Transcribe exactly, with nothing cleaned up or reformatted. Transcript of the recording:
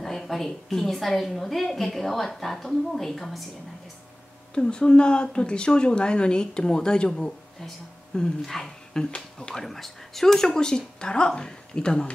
やっぱり気にされるので、月経が終わった後の方がいいかもしれないです。でもそんな時症状ないのに行っても大丈夫？大丈夫。うん。はい。うん、わかりました。就職したら板なん。